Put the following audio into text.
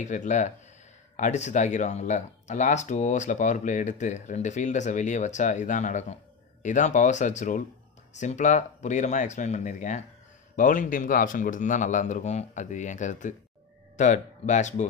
ரேட்டில் அடித்து தாக்கிடுவாங்கள்ல. Last 2 ஓவர்ஸில் power play எடுத்து 2 ஃபீல்டர்ஸை வெளியே வச்சா இதான் நடக்கும். இதான் power search rule. சிம்பிளாக புரிகிற மாதிரி எக்ஸ்பிளைன் பண்ணியிருக்கேன். பவுலிங் டீமுக்கும் ஆப்ஷன் கொடுத்துருந்தா நல்லா இருந்திருக்கும், அது என் கருத்து. தேர்ட், பேஷ்.